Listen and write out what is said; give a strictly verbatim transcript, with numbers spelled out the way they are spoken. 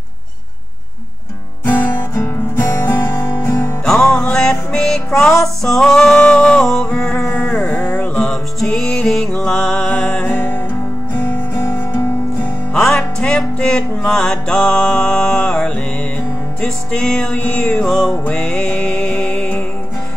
Don't let me cross over love's cheating line. I'm tempted, my darling, to steal you away.